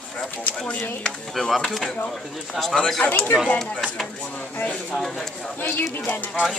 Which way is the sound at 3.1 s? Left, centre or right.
Left.